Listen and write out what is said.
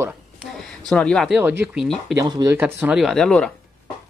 Sono arrivate oggi e quindi vediamo subito che carte sono arrivate. Allora,